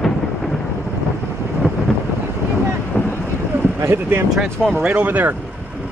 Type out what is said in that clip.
I hit the damn transformer right over there.